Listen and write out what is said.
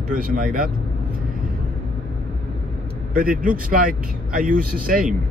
Person like that. But it looks like I use the same.